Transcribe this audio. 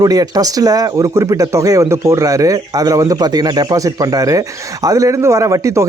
அவருடைய ட்ரஸ்ட்டில் ஒரு குறிப்பிட்ட தொகையை வந்து போடுறாரு. அதில் வந்து பார்த்தீங்கன்னா டெபாசிட் பண்ணுறாரு. அதிலிருந்து வர வட்டி தொகை.